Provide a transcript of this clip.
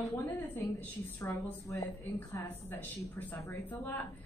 One of the things that she struggles with in class is that she perseverates a lot.